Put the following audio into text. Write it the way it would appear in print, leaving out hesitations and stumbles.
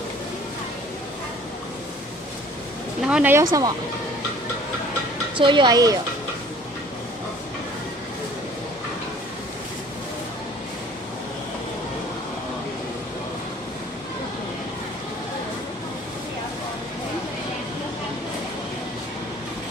然后呢，要什么？猪油也有。